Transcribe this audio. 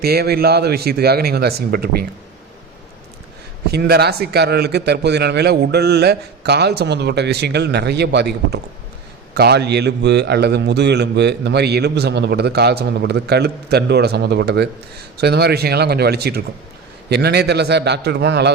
தேவையில்லாத விஷயத்துக்காக நீங்கள் வந்து அசிங்கப்பட்டிருப்பீங்க. இந்த ராசிக்காரர்களுக்கு தற்போதைய நிலைமையில் உடலில் கால் சம்மந்தப்பட்ட விஷயங்கள் நிறைய பாதிக்கப்பட்டிருக்கும். கால் எலும்பு அல்லது முதுகு எலும்பு, இந்த மாதிரி எலும்பு சம்மந்தப்பட்டது, கால் சம்மந்தப்பட்டது, கழுத்து தண்டோட சம்மந்தப்பட்டது. ஸோ இந்த மாதிரி விஷயங்கள்லாம் கொஞ்சம் வலிச்சிட்டு இருக்கும். என்னன்னே தெரியல சார், டாக்டர் போனால் நல்லா.